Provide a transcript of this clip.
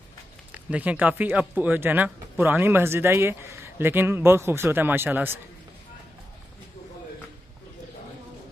देखें काफ़ी अब जो है ना पुरानी मस्जिद है ये, लेकिन बहुत खूबसूरत है माशाल्लाह से।